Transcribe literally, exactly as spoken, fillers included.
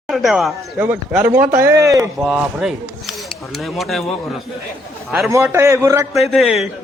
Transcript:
ठेवा. हे बघ, अरे मोठा आहे. बाप रे, अरे लय मोठा आहे बुवा खरंच. अरे मोठा आहे, गुर्राकतंय ते.